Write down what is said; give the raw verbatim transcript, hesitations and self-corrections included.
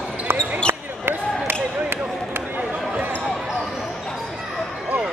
Hey, they get a versus they don't even know who dude is. Oh.